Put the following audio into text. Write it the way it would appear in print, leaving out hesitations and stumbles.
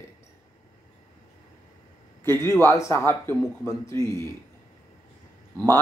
केजरीवाल साहब के मुख्यमंत्री।